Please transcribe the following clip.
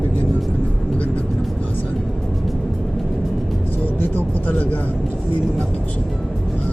Bigyan ng magandang kinabukasan. So dito po talaga may mga tukso po.